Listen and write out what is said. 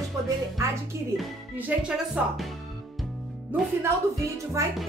Poderem adquirir. E, gente, olha só. No final do vídeo vai